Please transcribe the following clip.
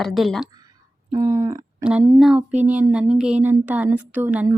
ಬರೆದಿಲ್ಲ. ನನ್ನ ಒಪಿನಿಯನ್, ನನಗೆ ಏನಂತ ಅನ್ನಿಸ್ತು ನನ್ನ.